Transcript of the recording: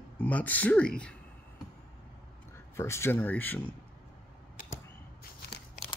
Matsuri, first generation.